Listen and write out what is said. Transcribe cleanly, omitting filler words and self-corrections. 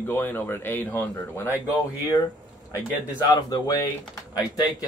Going over 800. When I go here, I get this out of the way. I take